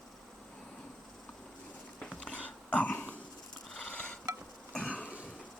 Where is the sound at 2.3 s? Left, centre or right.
Left.